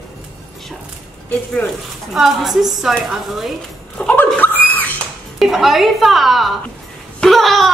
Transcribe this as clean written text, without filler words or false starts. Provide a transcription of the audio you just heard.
Shut up. It's ruined. Oh, this is so ugly. Oh my gosh! Move over!